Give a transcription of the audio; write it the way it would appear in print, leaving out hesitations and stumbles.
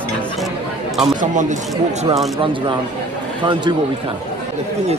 I'm someone that just walks around, runs around, trying to do what we can. The thing is,